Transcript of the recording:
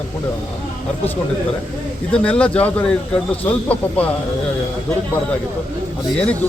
ಅಂದ್ಕೊಂಡು ಅರ್ಪಿಸ್ಕೊಂಡಿರ್ತಾರೆ. ಇದನ್ನೆಲ್ಲ ಜವಾಬ್ದಾರಿ ಇಟ್ಕೊಂಡು ಸ್ವಲ್ಪ ಪಾಪ ದುಡುಕ್ಬಾರ್ದಾಗಿತ್ತು. ಅದು ಏನಕ್ಕೆ.